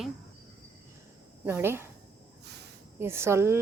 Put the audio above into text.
ನೋಡಿ, ಇದು ಸ್ವಲ್ಪ.